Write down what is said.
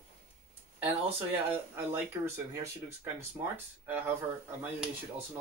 And also, yeah, I like Kurisu, and here she looks kind of smart. However, Mayuri should also